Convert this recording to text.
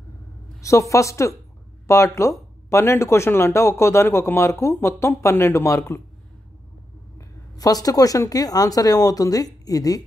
So first పార్ట్లో 12 క్వశ్చన్లు అంట, ఒక్కో దానికి ఒక మార్కు, మొత్తం 12 మార్కులు. ఫస్ట్ క్వశ్చన్కి ఆన్సర్ ఏమవుతుంది? ఇది.